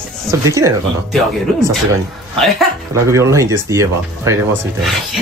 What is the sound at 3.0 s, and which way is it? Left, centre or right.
Speech, centre.